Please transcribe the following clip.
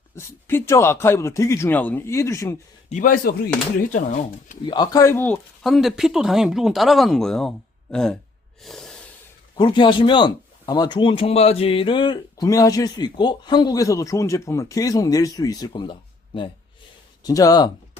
핏적 아카이브도 되게 중요하거든요. 얘들 지금 리바이스가 그렇게 얘기를 했잖아요. 이 아카이브 하는데 핏도 당연히 무조건 따라가는 거예요. 예. 그렇게 하시면 아마 좋은 청바지를 구매하실 수 있고 한국에서도 좋은 제품을 계속 낼 수 있을 겁니다. 네. 진짜.